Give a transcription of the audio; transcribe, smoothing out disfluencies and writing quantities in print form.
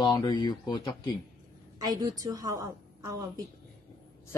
Long do you go jogging? I do 2 hour a week.